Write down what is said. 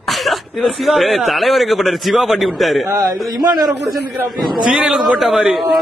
இதுல சிவா தலைவர் எங்க பண்ணாரு? சிவா பண்ணி விட்டாரு. இதுல இமான் வேற கூட சேர்ந்துக்கிறா. அப்படி சீரியலுக்கு போட்ட மாதிரி.